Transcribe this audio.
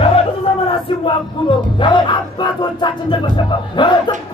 ብዙ ዘመናት ሲዋጉ ኖሩ። አባቶቻችን ጀግኖች ነበሩ።